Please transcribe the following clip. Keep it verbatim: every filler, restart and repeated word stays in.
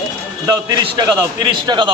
দাও তিরিশ টাকা দাও, তিরিশ টাকা দাও।